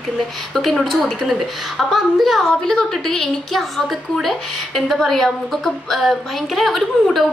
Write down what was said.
എന്നൊക്കെ എന്നോട് ചോദിക്കുന്നുണ്ട്. അപ്പോൾ അന്ന് രാവിലെ തൊട്ടിട്ട് എനിക്ക് ആകെ കൂടെ എന്താ പറയുക, മുഖമൊക്കെ ഭയങ്കര ഒരു മൂഡ്.